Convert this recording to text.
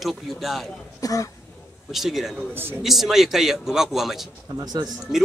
Talk, you die. Okitegeera ndowooza Isima yekka gwe bakuwa amaki. Amasasi.